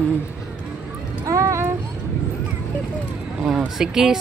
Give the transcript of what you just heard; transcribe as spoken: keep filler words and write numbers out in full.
Ah, Oh, sige.